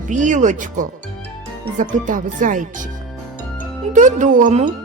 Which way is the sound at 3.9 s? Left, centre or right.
Right.